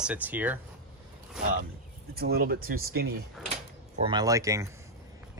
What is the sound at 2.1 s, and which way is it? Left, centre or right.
Speech, right.